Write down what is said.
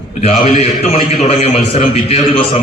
രാവിലെ 8 മണിക്ക് തുടങ്ങിയ മത്സരം പിറ്റേ ദിവസം.